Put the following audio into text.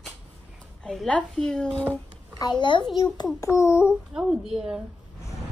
I love you. I love you, Poo Poo. Oh dear.